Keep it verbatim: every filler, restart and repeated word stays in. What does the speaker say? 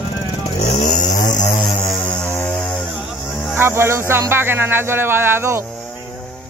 Ah, pues un zamba que Nanaldo le va a dar dos.